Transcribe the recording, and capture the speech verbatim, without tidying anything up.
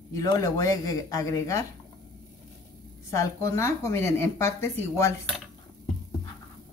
Y luego le voy a agregar sal con ajo, miren, en partes iguales.